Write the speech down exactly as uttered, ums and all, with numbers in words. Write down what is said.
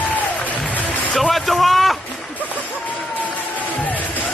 走啊走啊！